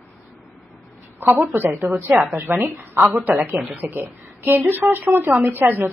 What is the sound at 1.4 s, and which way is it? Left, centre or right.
A woman's voice, right.